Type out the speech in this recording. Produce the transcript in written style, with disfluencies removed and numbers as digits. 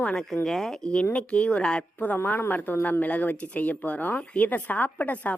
வணக்கங்க. இன்னைக்கு ஒரு அற்புதமான மருத்துவம் தான் மிளகு வச்சு செய்ய போகிறோம். இதை சாப்பிட.